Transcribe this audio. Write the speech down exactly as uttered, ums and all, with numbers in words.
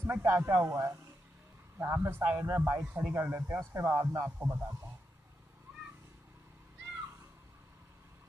इसमें क्या क्या हुआ है। यहाँ पे साइड में बाइक खड़ी कर लेते हैं, उसके बाद मैं आपको बताता हूँ।